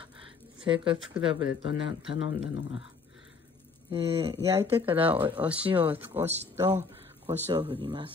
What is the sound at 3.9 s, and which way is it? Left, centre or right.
Speech, centre.